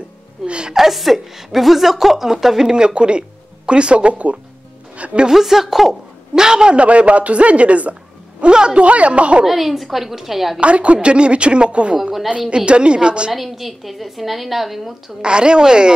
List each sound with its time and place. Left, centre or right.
0.5 s a woman's voice: right
0.7 s a woman's voice: centre
2.7 s speech: right
4.9 s music: right
5.3 s a woman's voice: centre; by 7.9 s right
8.4 s a woman's voice: right
8.8 s speech: right
9.5 s a woman's voice: centre
10.6 s a woman's voice: right
12.0 s a woman's voice: centre
12.3 s a woman's voice: right
13.3 s a woman's voice: centre
15.2 s a woman's voice: right